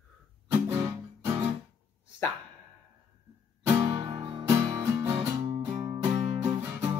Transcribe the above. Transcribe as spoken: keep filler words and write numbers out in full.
Stop.